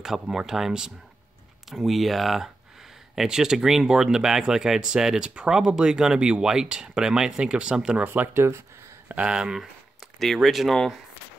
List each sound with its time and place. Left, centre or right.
0.0 s speech: centre
8.0 s speech: right
9.1 s speech: right
10.1 s speech: centre